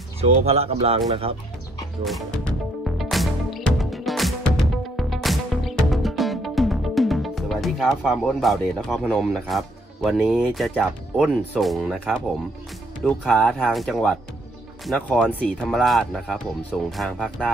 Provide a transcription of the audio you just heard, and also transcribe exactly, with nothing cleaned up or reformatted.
โชว์พละกำลังนะครับ โชว์ สวัสดีครับฟาร์มอ้นบ่าวเดชนครพนมนะครับวันนี้จะจับอ้นส่งนะครับผม ลูกค้าทางจังหวัด นครศรีธรรมราชนะครับผมส่งทางภาคใต้